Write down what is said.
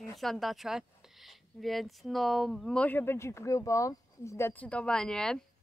Sandacze. Więc no może być grubo, zdecydowanie.